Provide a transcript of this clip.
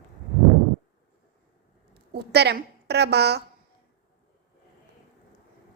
ഉത്തരം പ്രഭ.